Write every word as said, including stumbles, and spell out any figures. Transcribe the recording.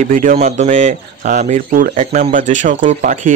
এই ভিডিওর মাধ্যমে মিরপুর এক নাম্বার যে সকল পাখি।